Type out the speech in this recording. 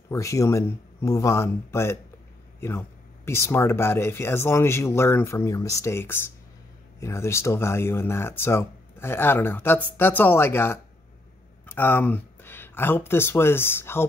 We're human, move on, but be smart about it. As long as you learn from your mistakes, there's still value in that. So I don't know. That's all I got. I hope this was helpful.